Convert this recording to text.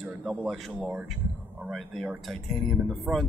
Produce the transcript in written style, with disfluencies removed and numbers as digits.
These are a double extra large. All right, they are titanium in the front.